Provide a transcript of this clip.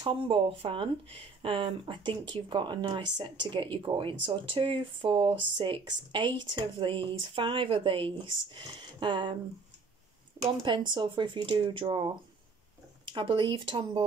Tombow fan, I think you've got a nice set to get you going. So 2, 4, 6, 8 of these, 5 of these, one pencil for if you do draw. I believe Tombow